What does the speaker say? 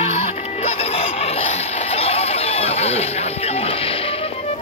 Right, there we go.